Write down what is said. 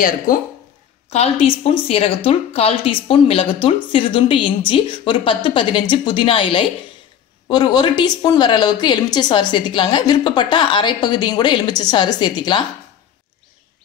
இருக்கும். 1/4 டீஸ்பூன் சீரகத்தூள், 1/4 டீஸ்பூன் மிளகுத்தூள், சிறுதுண்டு இஞ்சி, ஒரு 10-15 புதினா இலை, ஒரு டீஸ்பூன் வர அளவுக்கு எலுமிச்சை சாறு சேர்த்திக்கலாங்க. விருப்பப்பட்ட அரை பகுதியும் கூட எலுமிச்சை சாறு சேர்த்திக்கலாம்.